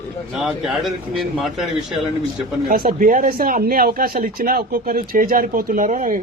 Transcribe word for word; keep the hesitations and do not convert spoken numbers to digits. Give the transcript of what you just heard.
నా క్యాడర్కి నేను మాట్లాడే విషయాలన్నీ మీకు చెప్పను కదా. సార్, బీఆర్ఎస్ అన్ని అవకాశాలు ఇచ్చినా ఒక్కొక్కరు చేజారిపోతున్నారు.